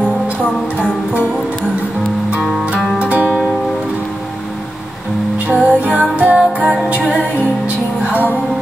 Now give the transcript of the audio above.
动弹不得。这样的感觉已经好。